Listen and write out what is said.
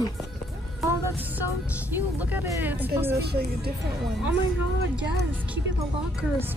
Oh, that's so cute. Look at it. And then it'll show you different ones. Oh my god, yes. Keep it the lockers.